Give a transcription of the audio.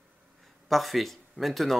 Parfait. Maintenant,